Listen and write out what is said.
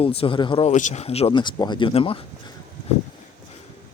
Вулицю Григоровича жодних спогадів нема.